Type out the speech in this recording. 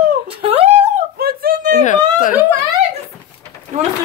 Two? What's in there, Mom? Two eggs? You want to see?